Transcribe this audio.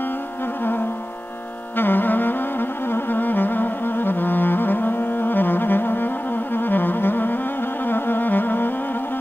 (no speech)